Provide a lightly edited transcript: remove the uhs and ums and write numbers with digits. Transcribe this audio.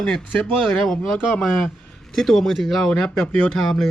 Net Server นะครับผมแล้วก็มาที่ตัวมือถือเรานะครับแบบเรียลไทม์เลย